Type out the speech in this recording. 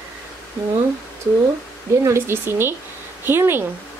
No, tuh dia nulis di sini healing.